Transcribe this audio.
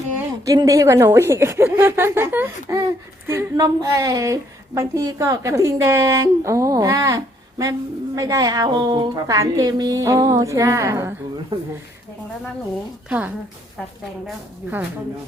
กินดีกว่าหนูอีก ที่นมไอ้บางทีก็กระทิงแดง โอ้ ไม่ได้เอาสารเคมี อ๋อโอเค จ้า ค่ะ แต่งแล้วนะหนู ค่ะ ตัดแต่งแล้วอยู่ ค่ะ ต้น